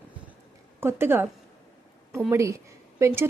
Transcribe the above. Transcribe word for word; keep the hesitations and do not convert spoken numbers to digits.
కొత్తగా ఉమ్మడి వెంచర్.